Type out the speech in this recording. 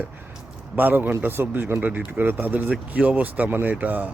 12 ঘন্টা 24 ঘন্টা ডিউটি করে, তাদের যে কি অবস্থা, মানে এটা।